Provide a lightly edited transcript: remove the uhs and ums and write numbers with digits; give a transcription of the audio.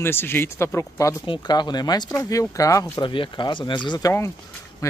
Nesse jeito tá preocupado com o carro, né? Mais pra ver o carro, pra ver a casa, né? Às vezes até um